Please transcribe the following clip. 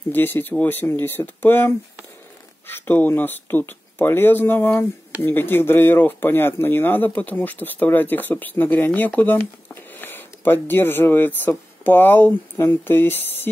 1080p. Что у нас тут полезного? Никаких драйверов, понятно, не надо, потому что вставлять их, собственно говоря, некуда. Поддерживается PAL, NTSC.